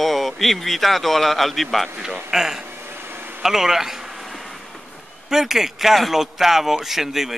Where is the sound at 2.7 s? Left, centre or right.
Right.